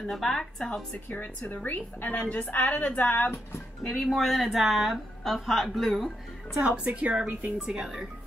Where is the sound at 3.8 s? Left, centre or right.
Left.